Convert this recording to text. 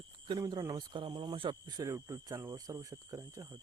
शेतकरी मित्रांनो, नमस्कार. आम्हाला माझ्या ऑफिशियल यूट्यूब चॅनलवर सर्व शेतकऱ्यांचे हार्दिक.